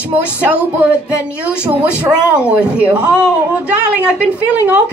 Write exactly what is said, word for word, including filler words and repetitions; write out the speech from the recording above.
More sober than usual. What's wrong with you? Oh, well, darling, I've been feeling all